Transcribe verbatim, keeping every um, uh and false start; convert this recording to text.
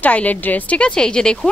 স্টাইলের ড্রেস, ঠিক আছে? এই যে দেখুন।